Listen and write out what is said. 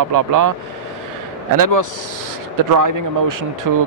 blah blah. And that was the driving emotion to